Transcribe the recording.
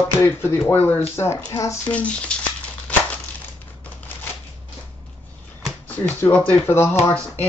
Update for the Oilers, Zach Kassian. Series 2 update for the Hawks,